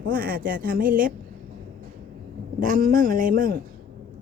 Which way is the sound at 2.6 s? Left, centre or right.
Right.